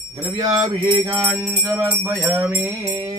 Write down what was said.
द्रव्याभिषेकान् समर्पयामि।